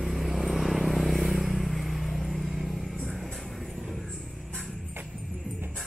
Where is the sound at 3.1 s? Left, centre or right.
Centre.